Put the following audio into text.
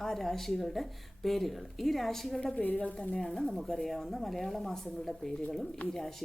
ആ രാശികളുടെ പേരുകൾ. ഈ രാശികളുടെ പേരുകൾ തന്നെയാണ് നമുക്കറിയാവുന്ന മലയാള മാസങ്ങളുടെ പേരുകളും ഈ രാശി.